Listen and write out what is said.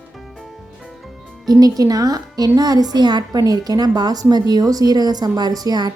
இன்றைக்கி நான் என்ன அரிசி ஆட் பண்ணியிருக்கேன்னா பாஸ்மதியோ சீரக சம்பா அரிசியோ ஆட்.